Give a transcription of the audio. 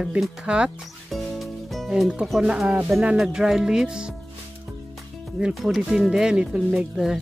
Have been cut, and coconut, banana dry leaves. We'll put it in there and it will make the